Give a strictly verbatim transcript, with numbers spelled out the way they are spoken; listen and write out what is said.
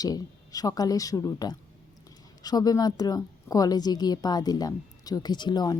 সকালের শুরুটা। সবেমাত্র কলেজে গিয়ে পা দিলাম, চোখে ছিল।